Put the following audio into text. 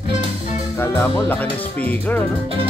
Kala mo, laki ng speaker, ano?